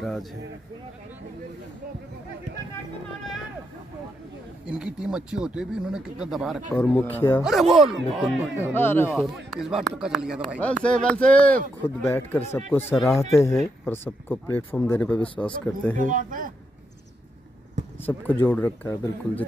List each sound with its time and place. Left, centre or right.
0.0 s speech: centre
4.6 s speech: centre
6.7 s speech: centre
7.4 s speech: centre
8.7 s speech: centre
9.1 s speech: centre
16.0 s speech: right
18.0 s speech: centre